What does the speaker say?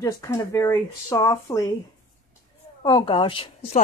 Just kind of very softly. Oh gosh, it's like.